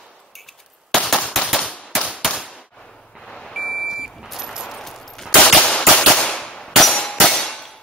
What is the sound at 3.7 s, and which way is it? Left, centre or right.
Vehicle, centre.